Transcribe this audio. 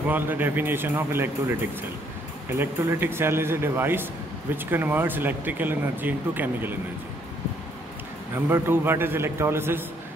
Of all, the definition of electrolytic cell. Electrolytic cell is a device which converts electrical energy into chemical energy. Number 2, what is electrolysis?